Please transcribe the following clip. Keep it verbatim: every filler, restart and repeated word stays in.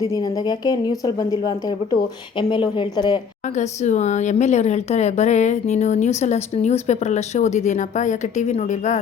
ಓದಿದ್ದೀನಿ ಅಂದಾಗ, ಯಾಕೆ ನ್ಯೂಸಲ್ಲಿ ಬಂದಿಲ್ವಾ ಅಂತ ಹೇಳ್ಬಿಟ್ಟು ಎಮ್ ಎಲ್ ಅವ್ರು ಹೇಳ್ತಾರೆ. ಆಗ ಸು M L A ಅವ್ರು ಹೇಳ್ತಾರೆ, ಬರೇ ನೀನು ನ್ಯೂಸಲ್ಲಿ ಅಷ್ಟು ನ್ಯೂಸ್ ಪೇಪರಲ್ಲಿ ಅಷ್ಟೇ ಓದಿದ್ದೇನಪ್ಪ, ಯಾಕೆ ಟಿ ವಿ ನೋಡಿಲ್ವಾ?